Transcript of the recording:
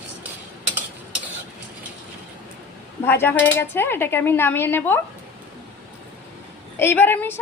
ভাজা হয়ে গেছে, এটাকে আমি নামিয়ে নেব। এইবার আমি